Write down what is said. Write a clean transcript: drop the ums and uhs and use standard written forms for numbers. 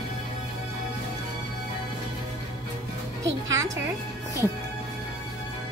Pink Panther. Pink.